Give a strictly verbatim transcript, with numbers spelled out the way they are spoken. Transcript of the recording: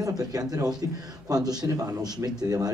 Perché Andreotti quando se ne va non smette di amare.